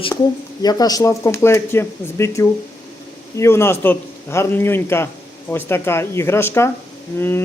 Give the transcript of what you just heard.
Яка йшла в комплекті з BQ. І у нас тут гарнюнька ось така іграшка.